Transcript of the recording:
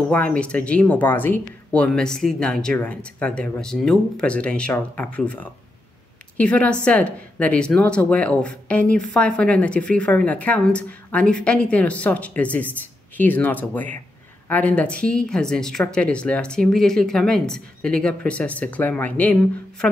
Why Mr. Jim Obazee will mislead Nigerians that there was no presidential approval. He further said that he is not aware of any 593 foreign accounts, and if anything of such exists, he is not aware, adding that he has instructed his lawyers to immediately commence the legal process to clear my name from